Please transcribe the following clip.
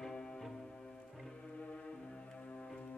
(no speech)